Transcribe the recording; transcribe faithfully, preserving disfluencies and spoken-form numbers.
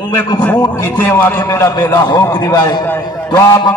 मेरे को फोन कीते, वहां के मेरा मेला होक दिवाए दुआ।